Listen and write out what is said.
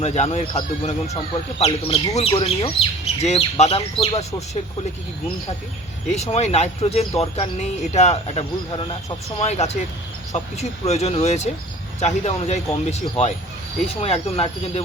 জানো এর খাদ্য গুণাগুণ সম্পর্কে, পারলে তোমরা গুগল করে নিও যে বাদাম খোল বা সর্ষের খোলে কী কী গুণ থাকে। এই সময় নাইট্রোজেন দরকার নেই, এটা একটা ভুল ধারণা। সবসময় গাছের সব কিছুই প্রয়োজন রয়েছে, চাহিদা অনুযায়ী কম বেশি হয়। এই সময় একদম নাইট্রোজেন দেবো।